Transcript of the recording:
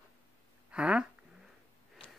Huh?